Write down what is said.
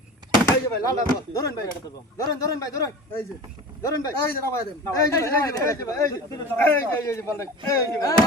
এই যে ভাই, লাল বল ধরুন ভাই, ধরুন ধরুন ভাই, ধরুন। এই যে। ধরুন ভাই। এই যে ভাই দেন। এই যে, এই যে, এই যে ভাই, এই যে, এই যে, এই যে বল, এই যে।